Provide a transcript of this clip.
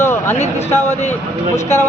ಅನಿರ್ದಿಷ್ಟಾವಧಿ ಮುಷ್ಕರ.